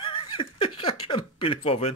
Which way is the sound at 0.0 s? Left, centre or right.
Centre.